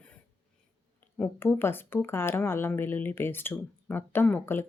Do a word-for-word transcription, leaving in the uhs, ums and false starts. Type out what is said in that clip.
ఉప్పు, పసుపు, కారం, అల్లం వెల్లుల్లి పేస్టు మొత్తం ముక్కలు.